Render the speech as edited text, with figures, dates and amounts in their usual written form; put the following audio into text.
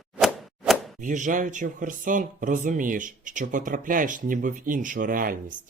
В'їжджаючи в Херсон, розумієш, що потрапляєш ніби в іншу реальність.